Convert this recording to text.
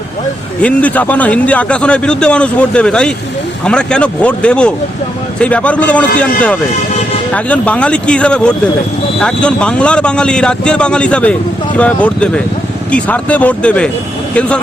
হিন্দু চাপানো, হিন্দু আগ্রাসনের বিরুদ্ধে মানুষ ভোট দেবে। তাই আমরা কেন ভোট দেব সেই ব্যাপারগুলো তো মানুষকে জানতে হবে। একজন বাঙালি কী হিসাবে ভোট দেবে, একজন বাংলার বাঙালি, রাজ্যের বাঙালি হিসাবে কীভাবে ভোট দেবে, কী স্বার্থে ভোট দেবে, কেন্দ্র সরকার।